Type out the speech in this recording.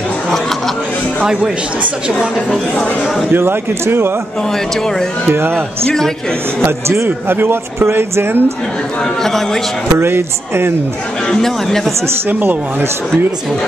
I wish. It's such a wonderful. You like it too, huh? Oh, I adore it. Yeah. You like it? I do. Have you watched Parade's End? Have I which? Parade's End. No, I've never It's a similar one. It's beautiful.